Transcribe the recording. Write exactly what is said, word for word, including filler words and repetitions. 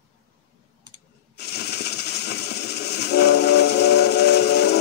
(no speech)